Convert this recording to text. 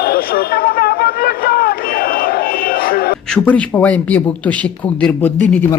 সুপারিশ পাওয়া এমপিওভুক্ত শিক্ষকদের বদলি নীতিমালা।